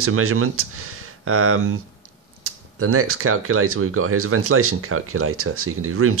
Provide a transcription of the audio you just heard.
Measurement. The next calculator we've got here is a ventilation calculator, so you can do room